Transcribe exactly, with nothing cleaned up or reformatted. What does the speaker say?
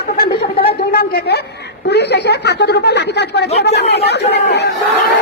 চট্টগ্রাম বিশ্ববিদ্যালয়ের দুই নং গেটে পুলিশ এসে ছাত্রদের উপর লাঠিচার্জ করেছে এবং আমরা এটাও শুনেছি।